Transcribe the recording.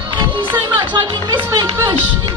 Thank you so much. I've been Miss Fake Bush.